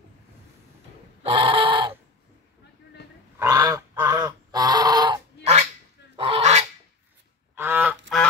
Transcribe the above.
(no speech)